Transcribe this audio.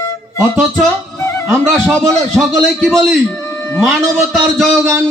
অথচ আমরা সকলে কি বলি? মানবতার জয়গান।